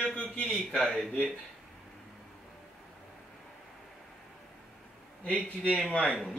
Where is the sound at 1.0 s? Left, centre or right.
Centre.